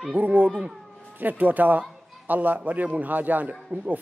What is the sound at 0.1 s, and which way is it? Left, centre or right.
Speech, right.